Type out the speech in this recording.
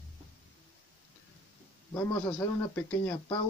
Vamos a hacer una pequeña pausa.